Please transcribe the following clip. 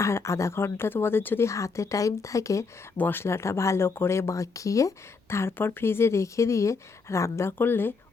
আর আধা ঘন্টা তোমাদের যদি হাতে টাইম থাকে, মশলাটা ভালো করে মাখিয়ে তারপর ফ্রিজে রেখে দিয়ে রান্না করলে।